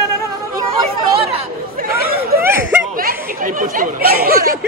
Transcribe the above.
Impostora! É impostora.